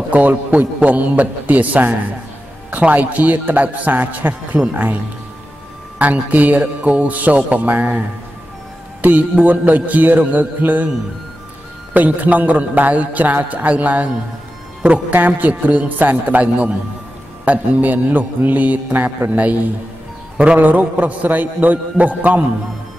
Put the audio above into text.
គោលពូជពងមិត្តទាសា ក្លាយជាក្តៅផ្សាឆេះខ្លួនឯង។ អង្គារគោសោបមា ទី4 ដូចជារងើកភ្លើង ពេញក្នុងរណ្ដៅច្រាលឆ្អៅឡើង ព្រោះកាមជាគ្រឿងសែនក្តៅងំ ឥតមានលុះលីត្រាប្រណី រាល់រូបប្រុសស្រីដូចបោះកំ។